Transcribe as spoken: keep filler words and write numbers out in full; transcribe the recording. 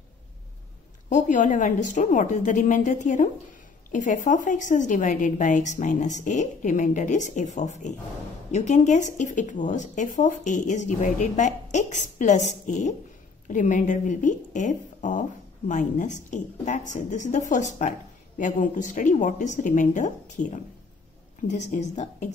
Hope you all have understood what is the remainder theorem. If f of x is divided by x minus a, remainder is f of a. You can guess if it was f of a is divided by x plus a, remainder will be f of minus a. That's it. This is the first part. We are going to study what is remainder theorem. This is the